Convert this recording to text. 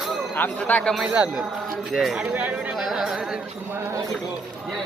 आमचं टाका माहिती झालं. जय.